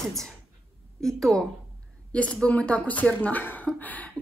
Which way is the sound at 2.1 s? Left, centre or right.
Left.